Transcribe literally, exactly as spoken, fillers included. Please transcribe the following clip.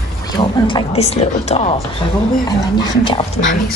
We opened like this little door and then you can get up the roof.